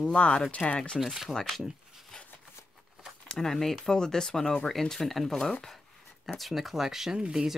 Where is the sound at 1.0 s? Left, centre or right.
Centre.